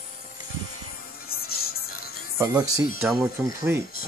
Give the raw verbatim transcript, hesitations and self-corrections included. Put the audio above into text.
But look, see, download complete.